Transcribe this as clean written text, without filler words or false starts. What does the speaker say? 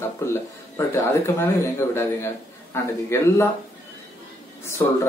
தப்பு இல்லை. பட் அதுக்கு மேலே எங்க விடாதீங்க. அண்ட் இது எல்லாம் சொல்ற.